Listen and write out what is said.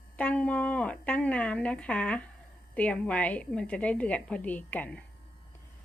ตั้งหม้อตั้งน้ำนะคะ เตรียมไว้มันจะได้เดือดพอดีกัน